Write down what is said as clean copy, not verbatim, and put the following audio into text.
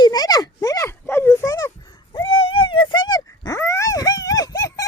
ไหนล่ะ ไหนล่ะ เจ้าอยู่ไสกัน เอ้ย อยู่ไสกัน อ้าย